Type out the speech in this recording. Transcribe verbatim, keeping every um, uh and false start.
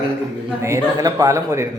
നേര്യമംഗലം പാലം പോലെ.